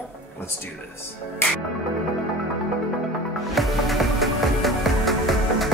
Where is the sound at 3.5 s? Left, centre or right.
Centre.